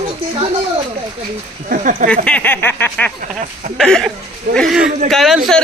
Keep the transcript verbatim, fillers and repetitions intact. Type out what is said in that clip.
Karan sir.